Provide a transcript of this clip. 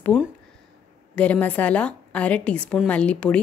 Spoon garam masala, അര teaspoon മല്ലിപ്പൊടി.